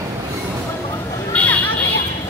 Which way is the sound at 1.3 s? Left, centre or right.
Centre.